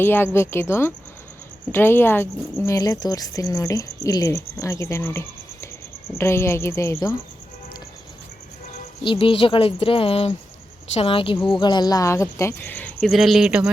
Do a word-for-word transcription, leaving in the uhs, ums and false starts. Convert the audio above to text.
ಆಗಬೇಕಿದು. Dry ಆದಮೇಲೆ ತೋರಿಸ್ತೀನಿ ನೋಡಿ. ಇಲ್ಲಿ ಆಗಿದೆ ನೋಡಿ, ಡ್ರೈ ಆಗಿದೆ ಇದು. ಈ ಬೀಜಗಳಿದ್ದರೆ ಚೆನ್ನಾಗಿ ಹೂಗಳೆಲ್ಲ ಆಗುತ್ತೆ. ಇದರಲ್ಲಿ ಟೊಮೆಟೊ.